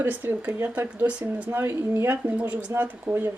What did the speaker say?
Перестрілка, я так досі не знаю і ніяк не можу знати, кого я.